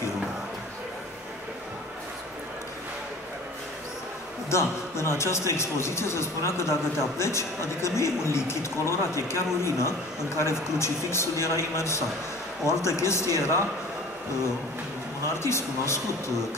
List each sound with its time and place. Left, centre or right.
4.5 s speech: left
15.2 s speech: left